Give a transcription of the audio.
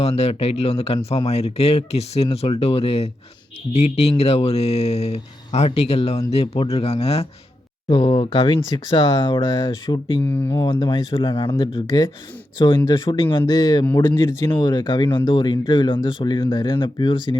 அந்த டைட்டில் வந்து கன்ஃபார்ம் ஆகிருக்கு. கிஸ்ஸுன்னு சொல்லிட்டு ஒரு டிடிங்கிற ஒரு ஆர்டிக்கலில் வந்து போட்டிருக்காங்க. ஸோ கவின் சிக்ஸாவோட ஷூட்டிங்கும் வந்து மைசூரில் நடந்துகிட்ருக்கு. ஸோ இந்த ஷூட்டிங் வந்து முடிஞ்சிருச்சுன்னு ஒரு கவின் வந்து ஒரு இன்டர்வியூவில் வந்து சொல்லியிருந்தார். அந்த பியூர் சினிமா.